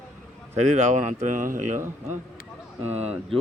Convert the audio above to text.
శరీర ఆవరణ అంతరంలో.